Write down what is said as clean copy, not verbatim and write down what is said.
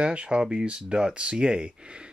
Hobbies.ca.